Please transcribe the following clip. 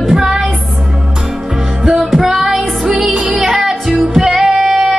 The price we had to pay.